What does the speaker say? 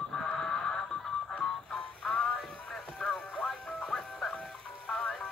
I'm Mr. White Christmas. I'm